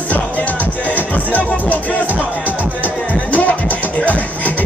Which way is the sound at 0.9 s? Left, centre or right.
Left.